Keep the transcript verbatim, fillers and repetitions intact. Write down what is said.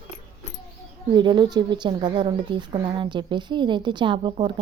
వీడియోలో చూపించాను కదా రెండు తీసుకున్నాను అని చెప్పేసి. ఇదైతే చేపల కూర.